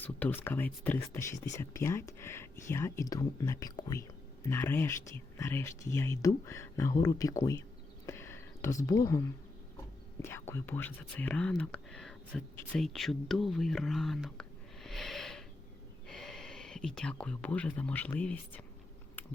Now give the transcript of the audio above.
Трускавець 365 я іду на Пікуй. Нарешті, нарешті я йду на гору Пікуй. То з Богом, дякую, Боже, за цей ранок, за цей чудовий ранок. І дякую, Боже, за можливість.